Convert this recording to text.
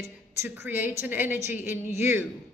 to create an energy in you.